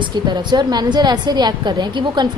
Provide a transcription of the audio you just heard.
की तरफ से, और मैनेजर ऐसे रिएक्ट कर रहे हैं कि वो।